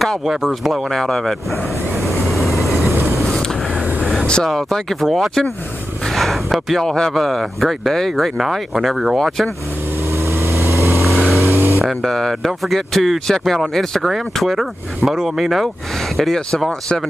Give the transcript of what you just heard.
Cobwebbers blowing out of it. So thank you for watching. Hope y'all have a great day, great night, whenever you're watching. And don't forget to check me out on Instagram, Twitter, Moto Amino, Idiot Savant 7.